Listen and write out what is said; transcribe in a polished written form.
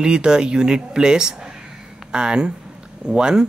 The unit place and 1.